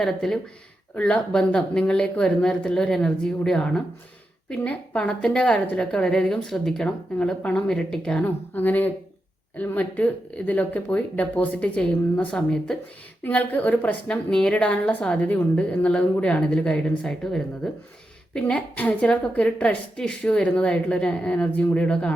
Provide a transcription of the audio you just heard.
തരത്തിൽ ഉള്ള ബന്ധം നിങ്ങളിലേക്ക് വരുന്ന തരത്തിലുള്ള ഒരു എനർജി കൂടിയാണ്. പിന്നെ പണത്തിന്റെ കാര്യത്തിലൊക്കെ വളരെയധികം ശ്രദ്ധിക്കണം. നിങ്ങൾ പണം ഇരട്ടിക്കാനോ അങ്ങനെ മറ്റ് ഇതിലൊക്കെ പോയി ഡെപ്പോസിറ്റ് ചെയ്യുന്ന സമയത്ത് നിങ്ങൾക്ക് ഒരു പ്രശ്നം നേരിടാനുള്ള സാധ്യതയുണ്ട് എന്നുള്ളതും കൂടിയാണ് ഇതിൽ ഗൈഡൻസ് ആയിട്ട് വരുന്നത്. പിന്നെ ചിലർക്കൊക്കെ ഒരു ട്രസ്റ്റ് ഇഷ്യൂ വരുന്നതായിട്ടുള്ളൊരു എനർജിയും കൂടി ഇവിടെ.